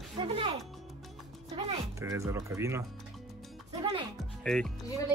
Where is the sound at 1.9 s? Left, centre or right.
Centre.